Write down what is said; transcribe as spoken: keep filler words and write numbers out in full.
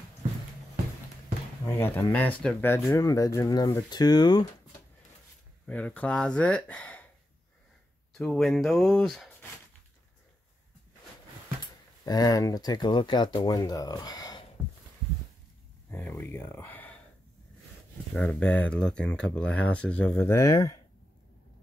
We got the master bedroom, bedroom number two. We got a closet, two windows, and we'll take a look out the window. There we go. Not a bad looking couple of houses over there.